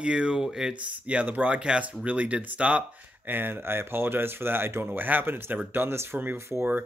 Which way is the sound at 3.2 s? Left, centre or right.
Right.